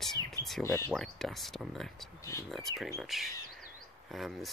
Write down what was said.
You can see all that white dust on that, and that's pretty much the